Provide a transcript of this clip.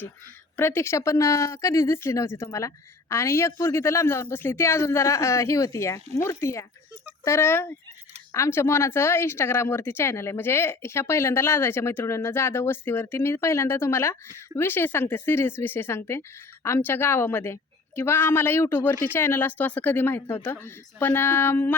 प्रतीक्षा पण कधीच दिसली नव्हती तुम्हाला. आणि एक पोरगी तर लांब जाऊन बसली, ती अजून जरा ही होती या मूर्ती या. तर आमच्या मोनाचं इंस्टाग्रामवरती चॅनल आहे. म्हणजे ह्या पहिल्यांदा लाजायच्या मैत्रिणींना जाधव वस्तीवरती मी पहिल्यांदा तुम्हाला विषय सांगते, सिरियस विषय सांगते. आमच्या गावामध्ये किंवा आम्हाला यूट्यूबवरती चॅनल असतो असं कधी माहीत नव्हतं, पण.